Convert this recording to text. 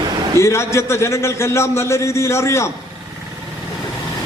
ഈ രാജ്യത്തെ ജനങ്ങൾക്കെല്ലാം നല്ല രീതിയിൽ അറിയാം.